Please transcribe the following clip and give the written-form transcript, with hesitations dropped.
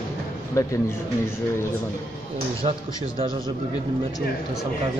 Lepiej niż Jagiellonia. Rzadko się zdarza, żeby w jednym meczu ten sam karny.